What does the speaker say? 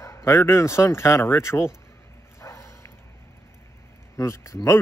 They're doing some kind of ritual. There's commotion.